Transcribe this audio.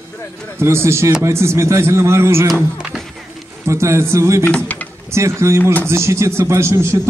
Плюс еще и бойцы с метательным оружием пытаются выбить тех, кто не может защититься большим щитом.